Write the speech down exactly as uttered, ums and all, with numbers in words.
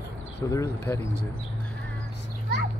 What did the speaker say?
So there is a petting zoo.